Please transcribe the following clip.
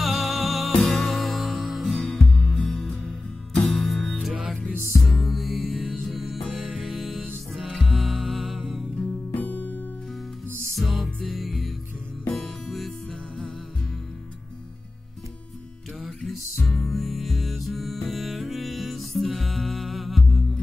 For darkness only is when there is doubt. Something you can live without. For darkness only is when there is doubt.